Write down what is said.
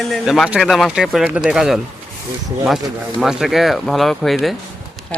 মাছটাকে দাও, মাছটাকে প্লেটটা দেখা জল, মাছটাকে ভালোভাবে খইয়ে দে।